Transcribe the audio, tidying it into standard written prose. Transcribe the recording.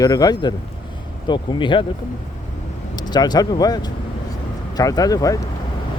여러 가지들을 또 궁리해야 될 겁니다. 잘 살펴봐야죠. 잘 따져봐야죠.